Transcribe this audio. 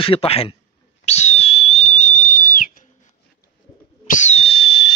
في طحن.